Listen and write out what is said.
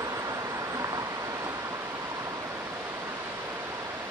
(no speech)